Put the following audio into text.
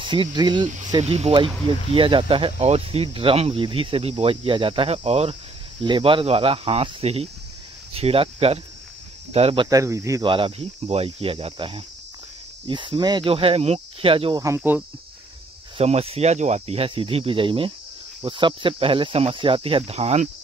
Seed drill से भी बुआई किया जाता है और सीड ड्रम विधि से भी बुआई किया जाता है और लेबर द्वारा हाथ से ही छिड़क कर तरबतर विधि द्वारा भी बुआई किया जाता है। इसमें जो है मुख्य जो हमको समस्या जो आती है सीधी बिजाई में, वो सबसे पहले समस्या आती है धान।